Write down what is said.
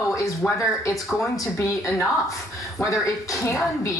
Is whether it's going to be enough, whether it can be.